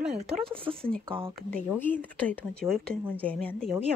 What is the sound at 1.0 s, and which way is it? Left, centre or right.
Speech, centre.